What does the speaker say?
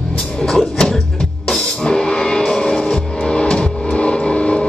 Clifford.